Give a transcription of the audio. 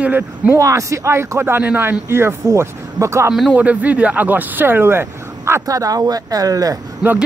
It? I want to see Iko Dan in him Air Force because I know the video I got shell way hotter than where hell there. No.